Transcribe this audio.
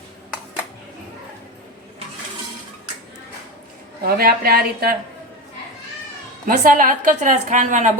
હવે આપણે આ રીતે મસાલા અધકચરા જ ખાંડવાના.